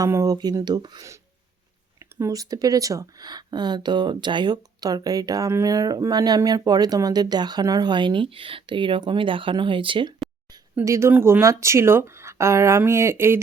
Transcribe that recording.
নামাবো কিন্তু, বুঝতে পেরেছ? তো যাই হোক, তরকারিটা আমার মানে আমি আর পরে তোমাদের দেখানোর হয়নি, তো এইরকমই দেখানো হয়েছে। দিদুন ঘুমাচ্ছিল আর আমি এই।